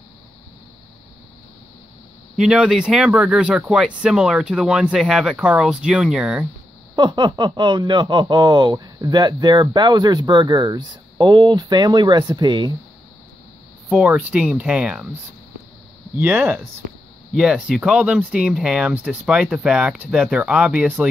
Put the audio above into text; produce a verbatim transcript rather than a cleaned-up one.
You know, these hamburgers are quite similar to the ones they have at Carl's Junior Oh no, that they're Bowser's Burgers. Old family recipe. Four steamed hams. Yes. Yes, you call them steamed hams despite the fact that they're obviously